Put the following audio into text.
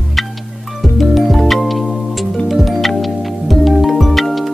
(no speech)